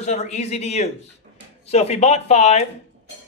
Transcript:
That are easy to use. So if he bought 5,